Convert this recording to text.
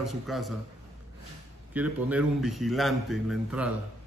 Su casa, quiere poner un vigilante en la entrada.